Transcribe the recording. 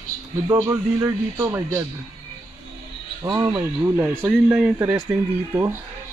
May double dealer dito, my God. Oh my gulay. So yun lang yung interesting dito.